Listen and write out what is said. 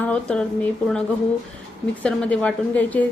आहोत. तर मी पूर्ण गहू मिक्सरमध्ये वाटून घ्यायचे.